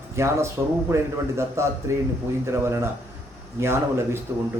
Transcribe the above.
జ్ఞాన స్వరూపుడైనటువంటి దత్తాత్రేయుని పూజించడం వలన జ్ఞానం లభిస్తూ ఉంటుంది.